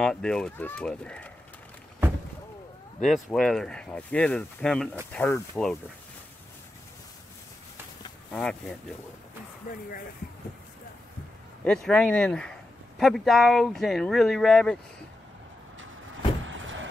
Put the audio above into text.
Not deal with this weather. This weather, like it is becoming a turd floater. I can't deal with it. It's raining puppy dogs and really rabbits.